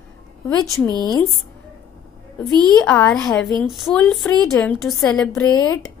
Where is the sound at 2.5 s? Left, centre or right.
Centre.